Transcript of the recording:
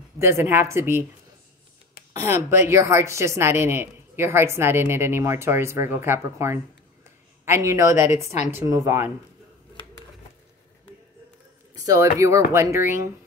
Doesn't have to be. But your heart's just not in it. Your heart's not in it anymore, Taurus, Virgo, Capricorn. And you know that it's time to move on. So if you were wondering